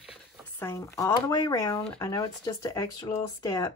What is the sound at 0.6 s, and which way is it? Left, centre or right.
Speech, centre.